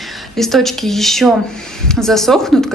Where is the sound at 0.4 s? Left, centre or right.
Centre.